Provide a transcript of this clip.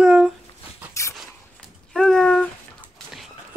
Hugo. Hugo.